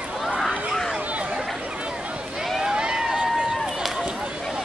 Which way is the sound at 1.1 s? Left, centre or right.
Right.